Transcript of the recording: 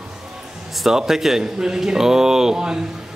Start picking. Really get oh.